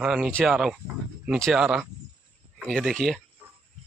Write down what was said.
हाँ, नीचे आ रहा हूँ, नीचे आ रहा। ये देखिए।